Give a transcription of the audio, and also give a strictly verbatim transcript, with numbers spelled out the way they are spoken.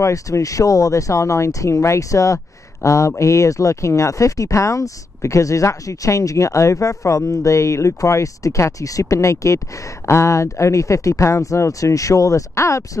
Rice to insure this R nineteen racer. Um, he is looking at fifty pounds because he's actually changing it over from the Luke Rice Ducati Super Naked, and only fifty pounds in order to insure this absolute.